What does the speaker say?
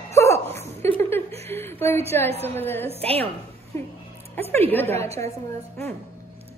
Let me try some of this. Damn. That's pretty good though. I gotta try some of this.